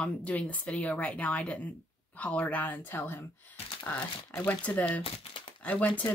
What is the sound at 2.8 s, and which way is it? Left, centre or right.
Speech, left.